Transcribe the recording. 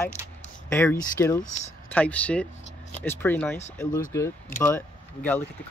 Berry Skittles type shit. It's pretty nice. It looks good, but we gotta look at the